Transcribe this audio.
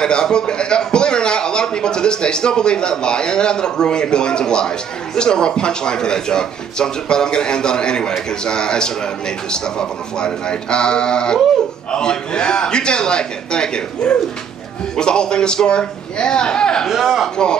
Believe it or not, a lot of people to this day still believe that lie, and it ended up ruining billions of lives. There's no real punchline for that joke, but I'm going to end on it anyway, because I sort of made this stuff up on the fly tonight. I like it. You did like it. Thank you. Was the whole thing a score? Yeah. Yeah. Cool.